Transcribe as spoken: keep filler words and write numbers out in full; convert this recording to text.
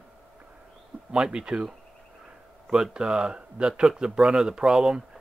Might be two. But uh, that took the brunt of the problem.